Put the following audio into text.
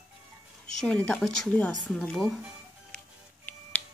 Şöyle de açılıyor aslında bu.